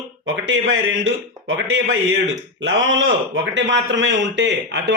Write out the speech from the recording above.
1/2, 1/7. లవంలో 1 మాత్రమే ఉంటే అటువంటి.